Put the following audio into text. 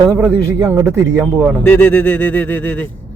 പ്രതീക്ഷിക്കുക അങ്ങോട്ട് തിരിയാൻ പോവാണ്. ദേ, ദേ, ദേ, ദേ, ദേ, ദേ, ദേ, ദേ.